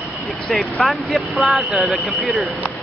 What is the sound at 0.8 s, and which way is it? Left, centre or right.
Speech, centre.